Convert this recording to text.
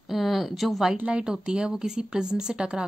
जो white light होती है वो किसी प्रिज्म से टकरा।